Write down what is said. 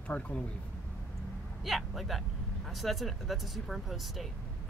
Particle and wave. Yeah, like that. So that's a superimposed state.